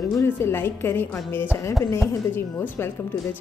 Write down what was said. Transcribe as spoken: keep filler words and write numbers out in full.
ज़रूर उसे लाइक करें और मेरे चैनल पर नए हैं तो जी most welcome to the.